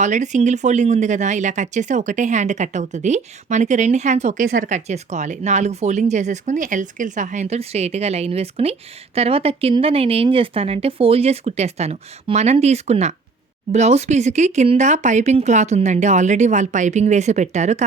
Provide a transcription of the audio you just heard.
Already single folding ఉంది కదా, ఇలా కట్ చేస్తే ఒకటే హ్యాండ్ కట్ అవుతుంది. మనకి రెండు హ్యాండ్స్ ఒకేసారి కట్ చేసుకోవాలి. 4 ఫోల్డింగ్ చేసేసుకుని ఎల్ స్కేల్ సహాయంతో స్ట్రైట్గా లైన్ వేసుకుని తర్వాత కింద నేను ఏం చేస్తానంటే ఫోల్డ్ చేసి కుట్టేస్తాను. మనం తీసుకున్న బ్లౌజ్ పీస్కి కింద పైపింగ్ క్లాత్ ఉందండి, ఆల్రెడీ వాళ్ళు పైపింగ్ వేసి పెట్టారు.